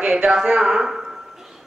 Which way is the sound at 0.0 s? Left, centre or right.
Centre.